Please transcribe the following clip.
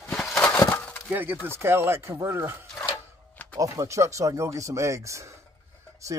Gotta get this Cadillac converter off my truck so I can go get some eggs. See.